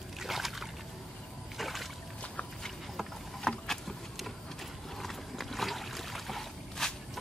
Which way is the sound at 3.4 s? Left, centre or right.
Centre.